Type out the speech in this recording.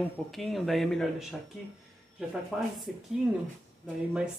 Um pouquinho, daí é melhor deixar aqui. Já tá quase sequinho, daí mais